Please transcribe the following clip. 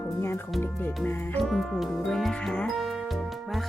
ผลงานของเด็กๆมาให้คุณครูดูด้วยนะคะ ว่า